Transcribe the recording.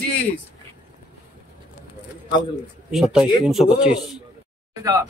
27, 325।